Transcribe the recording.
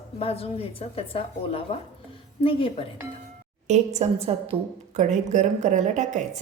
भाजून घ्यायचं, त्याचा ओलावा निघेपर्यंत. 1 चमचा तूप कढईत गरम करायला टाकायचं.